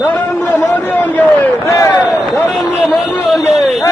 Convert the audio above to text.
ನರೇಂದ್ರ ಮೋದಿ ಅವರಿಗೆ, ನರೇಂದ್ರ ಮೋದಿ ಅವರಿಗೆ.